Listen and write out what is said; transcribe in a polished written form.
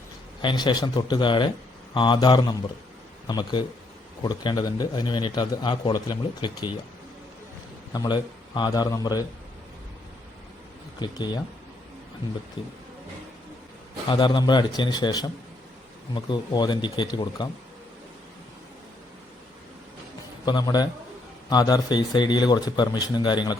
അതിനുശേഷം തൊട്ട് താഴെ ആധാർ നമ്പർ നമുക്ക് കൊടുക്കേണ്ടതുണ്ട്. അതിന് വേണ്ടിയിട്ട് അത് ആ കോളത്തിൽ നമ്മൾ ക്ലിക്ക് ചെയ്യുക. നമ്മൾ ആധാർ നമ്പർ ക്ലിക്ക് ചെയ്യുക. 50 ആധാർ നമ്പർ അടിച്ചതിന് ശേഷം നമുക്ക് ഓതൻറ്റിക്കേറ്റ് കൊടുക്കാം. ഇപ്പോൾ നമ്മുടെ ആധാർ ഫേസ് ഐഡിയിൽ കുറച്ച് പെർമിഷനും കാര്യങ്ങളൊക്കെ.